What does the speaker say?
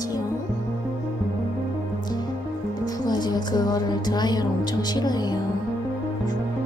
지요. 부가 제가 그거를 드라이어를 엄청 싫어해요.